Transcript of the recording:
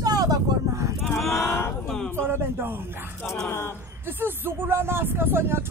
Ntaba Kormana. Umtsolo bendonga. Ndisizukulwana sikaSonyathi.